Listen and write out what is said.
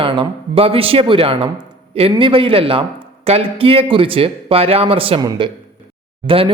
ഭവിഷ്യപുരാണം എന്നിവയിലെല്ലാം കൽക്കിയെക്കുറിച്ച് പരാമർശമുണ്ട്.